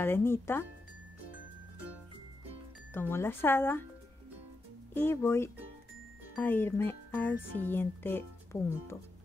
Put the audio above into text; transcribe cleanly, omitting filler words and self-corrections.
Cadenita, tomo la lazada y voy a irme al siguiente punto.